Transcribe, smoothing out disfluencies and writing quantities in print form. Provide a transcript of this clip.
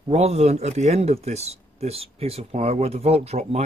Rather than at the end of this piece of wire where the volt drop might